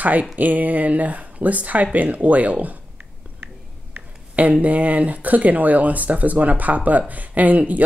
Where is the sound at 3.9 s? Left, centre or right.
Right.